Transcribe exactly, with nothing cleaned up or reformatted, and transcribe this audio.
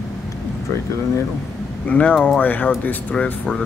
Straight to the needle. Now I have this thread for the